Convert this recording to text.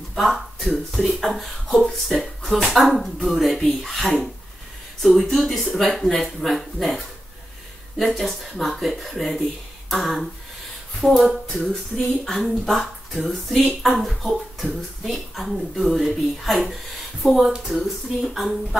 Back, 2, 3, and hop, step, cross, and bourrée behind. So we do this right, left, right, left. Let's just mark it ready. And 4, 2, 3, and back, 2, 3, and hop, 2, 3, and bourrée behind. 4, 2, 3, and back.